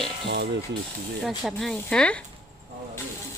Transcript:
花热度10 โทรศัพท์ให้ ฮะ